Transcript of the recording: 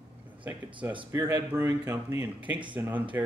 I think it's Spearhead Brewing Company in Kingston, Ontario.